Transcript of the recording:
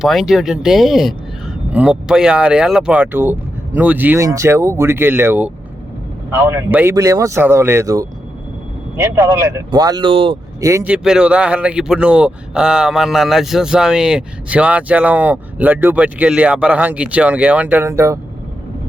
Point ఏమిటంటే 36 ఏళ్ల పాటు నువ్వు జీవించావు, గుడికి వెళ్ళావు, అవునండి. బైబిల్ ఏమో చదవలేదు. నేను చదవలేదు. వాళ్ళు ఏం చెప్పారు? ఉదాహరణకి ఇప్పుడు నువ్వు మన నరసింహస్వామి సింహాచలం లడ్డూ పట్టుకెళ్ళి అబ్రహాంకి ఇచ్చావు అనుకో, ఏమంటాడంటావు?